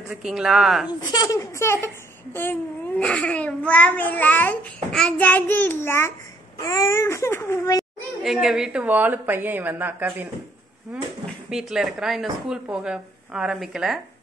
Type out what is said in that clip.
இருக்கீங்களா? எங்க வீட்டு வாலு பையன் இவன் தான், கவின். வீட்டில் இருக்கிறான். இன்னும் ஸ்கூல் போக ஆரம்பிக்கல.